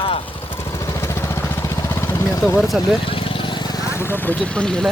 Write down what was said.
तर मी आता वर चाललो आहे. बघा, प्रोजेक्ट पण गेला.